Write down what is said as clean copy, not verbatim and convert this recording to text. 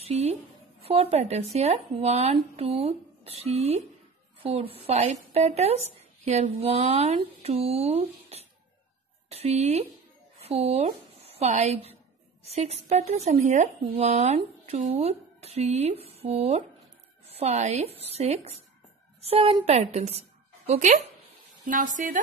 3, 4 petals. Here 1, 2, 3, 4, 5 petals. Here 1, 2, 3, 4, 5, 6 petals, and here 1, 2, 3, 4, 5, 6, 7 petals. Okay. Now see the